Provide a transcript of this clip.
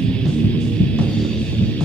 (no speech)